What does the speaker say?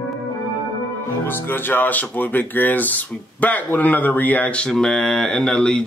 What's good, y'all? It's your boy Big Grizz. We back with another reaction, man. NLE.